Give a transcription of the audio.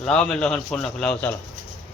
લાવો, મેં લહણ ફોડ નાખો, લાવો, ચાલો.